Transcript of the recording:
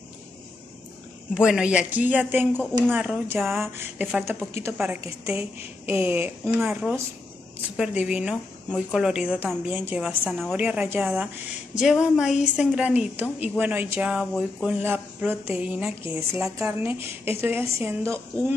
Bueno, y aquí ya tengo un arroz, ya le falta poquito para que esté un arroz súper divino, muy colorido también. Lleva zanahoria rallada, lleva maíz en granito y bueno, ya voy con la proteína que es la carne. Estoy haciendo un